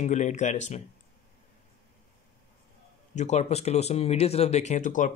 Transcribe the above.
Cingulate gyrus में। जो corpus callosum medial तरफ देखें तो कॉर्पस।